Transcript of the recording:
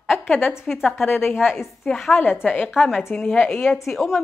أكدت في تقريرها استحالة إقامة نهائيات.